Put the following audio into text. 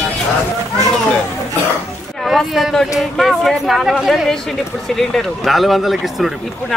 అవస్థతోటి కేసీఆర్ 400 చేసిండు ఇప్పుడు సిలిండరు. 400కి ఇస్తున్నాడు ఇప్పుడు.